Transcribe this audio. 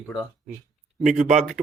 ఇప్పుడు. మీకు బాగా.